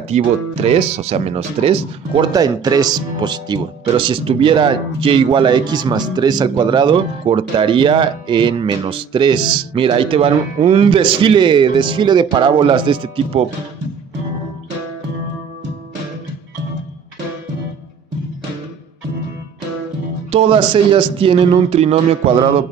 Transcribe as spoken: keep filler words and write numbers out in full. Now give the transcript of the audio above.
Tres, o sea menos tres, corta en tres positivo. Pero si estuviera y igual a x más tres al cuadrado, cortaría en menos tres. Mira, ahí te van un desfile, desfile de parábolas de este tipo. Todas ellas tienen un trinomio cuadrado.